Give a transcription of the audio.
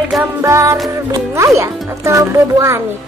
Gambar bunga ya atau buah-buahan nih?